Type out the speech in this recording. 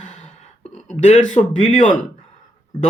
150 billion.